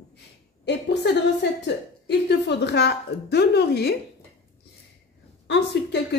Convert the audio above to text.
Et pour cette recette, il te faudra de laurier, ensuite quelques